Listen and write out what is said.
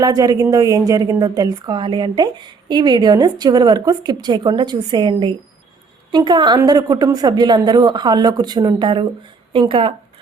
ఎలా జరిగిందో ఏం జరిగిందో తెలుసుకోవాలి అంటే ఈ వీడియోను చివరి వరకు స్కిప్ చేయకుండా చూసేయండి. ఇంకా అందరూ కుటుంబ సభ్యులందరూ హాల్లో కూర్చుని ఉంటారు. ఇంకా.